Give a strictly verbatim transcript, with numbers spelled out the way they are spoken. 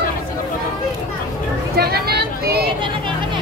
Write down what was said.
Jangan nanti.